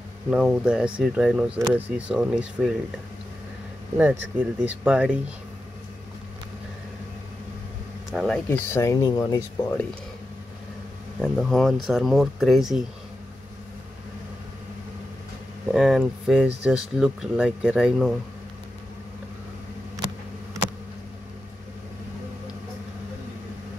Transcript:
Now the acid rhinoceros is on his field. Let's kill this body. I like his shining on his body. And the horns are more crazy. And face just looked like a rhino.